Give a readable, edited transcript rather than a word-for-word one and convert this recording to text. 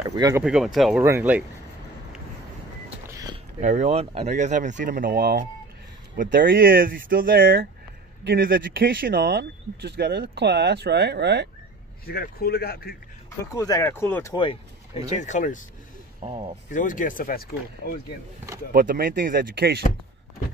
We gotta go pick up Mateo. We're running late. Everyone, I know you guys haven't seen him in a while, but there he is. He's still there, getting his education on. Just got out of class, right? Right? He's got a cool, look how cool is that? I got a cool little toy. It changes colors. Oh. He's always getting stuff at school. Always getting stuff. But the main thing is education.